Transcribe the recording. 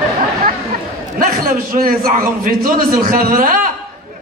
نخلة بشوية زعغم في تونس الخضراء.